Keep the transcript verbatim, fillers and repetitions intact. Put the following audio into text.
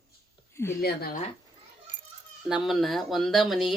ಇಲ್ಲಿ ಅದಾಳ. ನಮ್ಮನ್ನ ಒಂದ ಮನೆಗೆ.